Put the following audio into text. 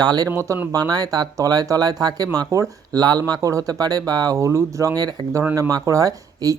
জালের মতন বানায়, তার তলায় তলায় থাকে মাকড়, লাল মাকড় হতে পারে বা হলুদ রঙের এক ধরনের মাকড় হয়। এই।